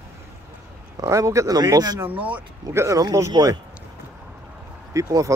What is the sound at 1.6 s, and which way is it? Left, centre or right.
Speech, right.